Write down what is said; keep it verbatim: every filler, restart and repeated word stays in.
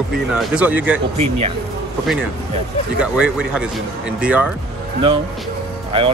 Copina. This is what you get? Copinha. Copinha. Yeah. You got, where, where do you have this in, in D R? No. I